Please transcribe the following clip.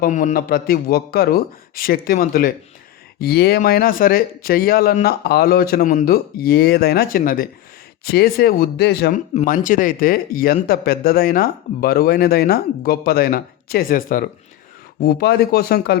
ఉన్న ప్రతి ఒక్కరూ శక్తివంతులే. ఏమైనా సరే చెయ్యాలన్న ఆలోచన ముందు ఏదైనా చిన్నదే. చేసే ఉద్దేశం మంచిదైతే ఎంత పెద్దదైనా, బరువైనదైనా, గొప్పదైనా చేసేస్తారు. ఉపాధి కోసం.